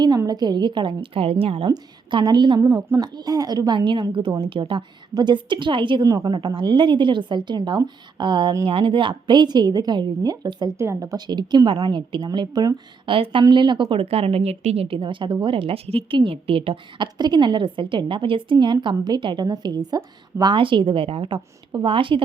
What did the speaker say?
നമ്മൾ കഴുകി കഴിഞ്ഞാലും കണ്ണാടിയിൽ നമ്മൾ നോക്കുമ്പോൾ നല്ല ഒരു ഭംഗി നമുക്ക് തോന്നിക്കും കേട്ടോ. അപ്പോൾ ജസ്റ്റ് ട്രൈ ചെയ്ത് നോക്കണം കേട്ടോ, നല്ല രീതിയിൽ റിസൾട്ട് ഉണ്ടാവും. ഞാനിത് അപ്ലൈ ചെയ്ത് കഴിഞ്ഞ് റിസൾട്ട് കണ്ടപ്പോൾ ശരിക്കും പറഞ്ഞാൽ ഞെട്ടി. നമ്മളെപ്പോഴും തമ്മിലൊക്കെ കൊടുക്കാറുണ്ട് ഞെട്ടി ഞെട്ടിന്ന്, പക്ഷെ അതുപോലല്ല, ശരിക്കും ഞെട്ടി കേട്ടോ. അത്രയ്ക്ക് നല്ല റിസൾട്ട് ഉണ്ട്. അപ്പോൾ ജസ്റ്റ് ഞാൻ കംപ്ലീറ്റ് ആയിട്ടൊന്ന് ഫേസ് വാഷ് ചെയ്ത് വരാം കേട്ടോ. അപ്പോൾ വാഷ് ചെയ്ത.